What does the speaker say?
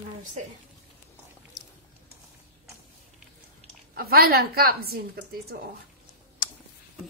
Se. A vai lang kap jin kati chu o.